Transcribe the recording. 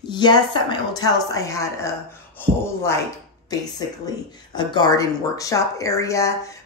Yes, at my old house, I had a whole, like, basically a garden workshop area.